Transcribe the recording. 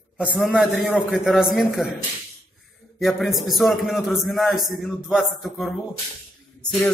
Основная тренировка — это разминка. Я, в принципе, 40 минут разминаюсь и минут 20 только рву. Серьезно.